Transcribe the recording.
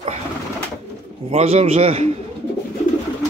Uważam, że